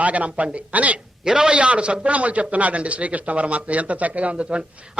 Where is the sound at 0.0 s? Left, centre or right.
Right.